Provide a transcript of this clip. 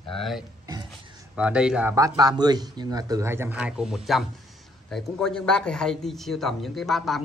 Đấy. Và đây là bát 30 nhưng từ 220 cô 100. Đấy, cũng có những bác thì hay đi sưu tầm những cái bát 30.